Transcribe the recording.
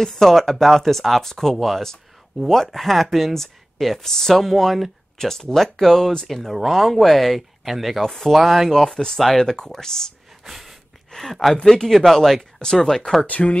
Thought about this obstacle was, what happens if someone just let goes in the wrong way and they go flying off the side of the course? I'm thinking about like a sort of like cartoony